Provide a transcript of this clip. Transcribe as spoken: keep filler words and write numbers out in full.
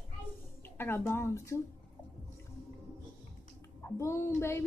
I got bombs too. Boom, baby.